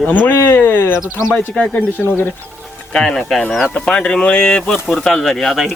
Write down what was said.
मुळी आता थांबायची काय कंडिशन वगैरे? काय ना काय ना, आता पांढरीमुळे भरपूर चालू झाली आता. ही.